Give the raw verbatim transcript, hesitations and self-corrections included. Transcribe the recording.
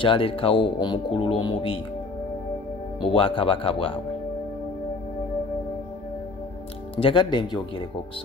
Kyalekawo omukululo omubi mu bwakabaka bwabwe. Njagadde mbyogereko.